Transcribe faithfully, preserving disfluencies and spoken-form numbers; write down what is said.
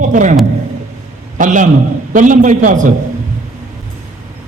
പറയണം അല്ലാന്ന്. കൊല്ലം ബൈപ്പാസ്.